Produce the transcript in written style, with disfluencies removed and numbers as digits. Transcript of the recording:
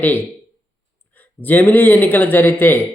జమిలీ ఎన్నికలు జరిగితే.